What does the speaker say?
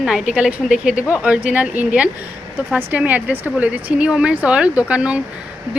Nightie collection দেখিয়ে দেবো, original Indian. তো ফার্স্টে আমি অ্যাড্রেসটা বলে দিচ্ছি, new women's world, দোকান নং।